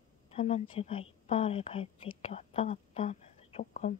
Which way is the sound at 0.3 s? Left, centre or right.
Centre.